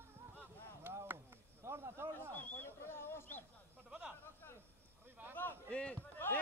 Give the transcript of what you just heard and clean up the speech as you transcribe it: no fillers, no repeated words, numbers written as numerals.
Bravo. Torna, torna.